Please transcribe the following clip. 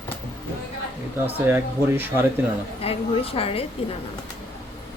এটা আছে 1 ভরি 3.5 আনা। 1 ভরি 3.5 আনা।